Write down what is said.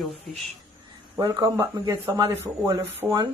Fish. Welcome back. Mi get somebody fi hold the phone.